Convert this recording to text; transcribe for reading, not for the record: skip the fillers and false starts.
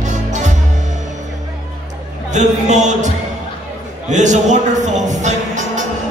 The Mod is a wonderful thing.